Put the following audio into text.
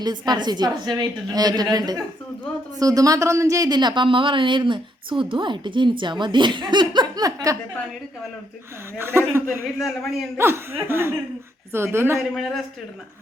സ്പർശിച്ച് ഏറ്റിട്ടുണ്ട്. സുധു മാത്രം ഒന്നും ചെയ്തില്ല. അപ്പൊ അമ്മ പറഞ്ഞായിരുന്നു സുധുവായിട്ട് ജനിച്ചാ മതി. പണിയെടുക്കാൻ വല്ലോടത്തും വീട്ടിൽ നല്ല പണിയുണ്ട്. സുധു റെസ്റ്റ് ഇടണം.